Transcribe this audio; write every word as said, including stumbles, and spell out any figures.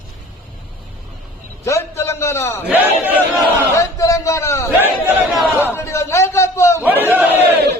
జై తెలంగాణ, జై తెలంగాణ, జై తెలంగాణ. రెడ్డి గారి నాయకత్వం.